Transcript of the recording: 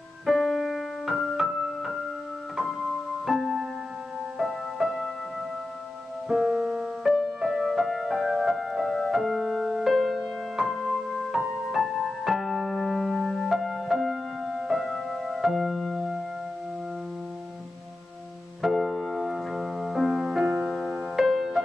(no speech)